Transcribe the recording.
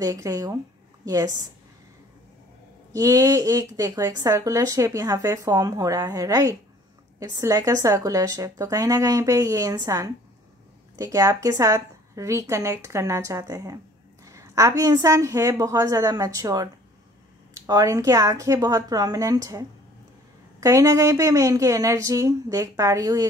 देख रही हूँ। यस, ये एक देखो एक सर्कुलर शेप यहाँ पे फॉर्म हो रहा है, right? It's like a circular shape. तो कहीं ना कहीं पे ये इंसान, ठीक है, आपके साथ रिकनेक्ट करना चाहते हैं। आप ये इंसान है बहुत ज़्यादा मैच्योर्ड और इनकी आंखें बहुत प्रोमिनेंट है। कहीं ना कहीं पे मैं इनके एनर्जी देख पा रही हूँ। ये।